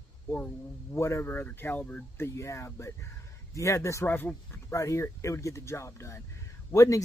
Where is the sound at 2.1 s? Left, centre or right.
Left.